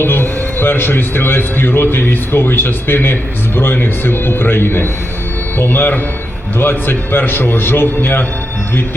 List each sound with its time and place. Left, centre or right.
0.0 s a man's voice: left